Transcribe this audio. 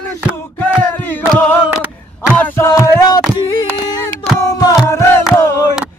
সুখের ঘর, আশায় আছি তোমার লই।